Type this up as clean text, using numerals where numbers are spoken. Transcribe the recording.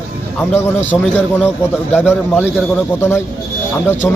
আমরা কোনো শ্রমিকের কোনো কথা, ড্রাইভারের মালিকের কোনো কথা নাই। আমরা শ্রমিক।